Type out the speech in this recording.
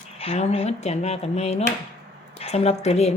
เอามื้อวันจันทร์ว่ากันใหม่เนาะ สำหรับตัวเลข